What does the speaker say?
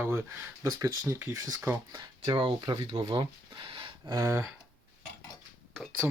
Bezpieczniki, wszystko działało prawidłowo. To, co